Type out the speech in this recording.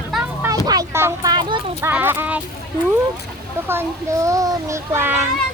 ต้องไปถ่ายตรงปลาด้วยตรงปลาด้วย ทุกคนดูมีกวาง